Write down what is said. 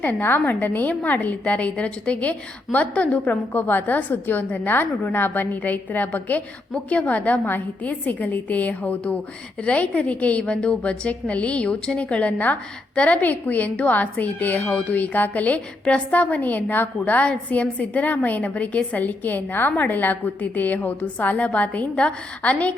ಅನ್ನ ಮಂಡನೆ ಮಾಡಲಿದ್ದಾರೆ. ಇದರ ಜೊತೆಗೆ ಮತ್ತೊಂದು ಪ್ರಮುಖವಾದ ಸುದ್ದಿಯೊಂದನ್ನು ನೋಡೋಣ ಬನ್ನಿ. ರೈತರ ಬಗ್ಗೆ ಮುಖ್ಯವಾದ ಮಾಹಿತಿ ಸಿಗಲಿದೆ. ಹೌದು, ರೈತರಿಗೆ ಈ ಒಂದು ಬಜೆಟ್ನಲ್ಲಿ ಯೋಜನೆಗಳನ್ನು ತರಬೇಕು ಎಂದು ಆಸೆ ಇದೆ. ಹೌದು, ಈಗಾಗಲೇ ಪ್ರಸ್ತಾವನೆಯನ್ನ ಕೂಡ ಸಿಎಂ ಸಿದ್ದರಾಮಯ್ಯನವರಿಗೆ ಸಲ್ಲಿಕೆಯನ್ನ ಮಾಡಲಾಗುತ್ತಿದೆ. ಹೌದು, ಸಾಲಬಾಧೆಯಿಂದ ಅನೇಕ.